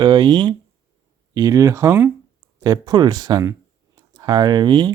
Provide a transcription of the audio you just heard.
떠이 일흥 베풀선 할위.